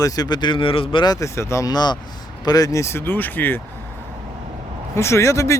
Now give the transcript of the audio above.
Лесією Петрівною розберетеся, там на передній сідушки. Ну що, я тобі.